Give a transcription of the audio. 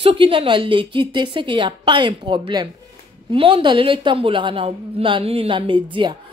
Soki nano aleki te, c'est que y a pas un problème. Monde lelo etambolaka na nini? Na média.